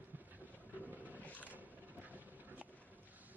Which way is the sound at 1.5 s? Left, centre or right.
Right.